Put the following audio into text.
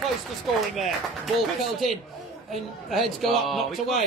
Close to scoring there. Ball curled in, and the heads go up, knocked away.